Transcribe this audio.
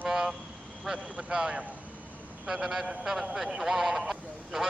Rescue Battalion. Send an engine 76, you want on the.